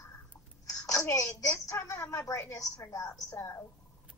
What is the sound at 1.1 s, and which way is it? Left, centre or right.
A woman's voice, left.